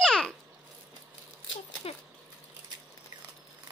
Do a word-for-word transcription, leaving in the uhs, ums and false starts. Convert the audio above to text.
ହଁ।